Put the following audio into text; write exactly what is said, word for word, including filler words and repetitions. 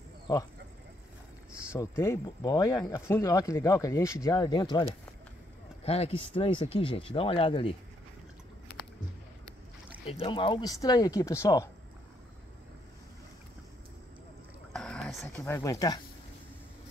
Ó. Soltei, boia, afunda, ó que legal, cara, ele enche de ar dentro, olha. Cara, que estranho isso aqui, gente. Dá uma olhada ali. Ele dá algo estranho aqui, pessoal. Ah, isso aqui vai aguentar.